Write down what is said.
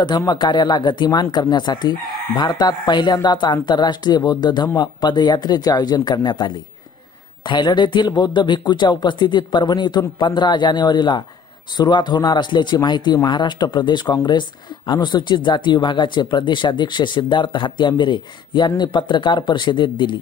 धम्म कार्याला गतिमान करण्यासाठी भारतात पहिल्यांदाच आंतरराष्ट्रीय बौद्ध धम्म पदयात्रेचे आयोजन करण्यात आले. थायलंड येथील बौद्ध भिक्खूच्या उपस्थितीत परभणी येथून 15 जानेवारीला सुरुवात होणार असल्याची माहिती महाराष्ट्र प्रदेश काँग्रेस अनुसूचित जाती विभागाचे प्रदेशाध्यक्ष सिद्धार्थ हत्तीअंबिरे यांनी पत्रकार परिषदेत दिली.